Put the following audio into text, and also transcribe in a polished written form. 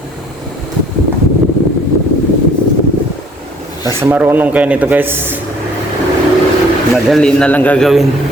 Basta marunong kayo nito guys, madali na lang gagawin.